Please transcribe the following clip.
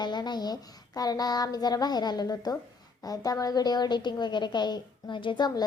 नाही आहे, कारण आम्ही जरा बाहेर आलेलो होतो, त्यामुळे व्हिडिओ एडिटिंग वगैरे काही म्हणजे जमलं.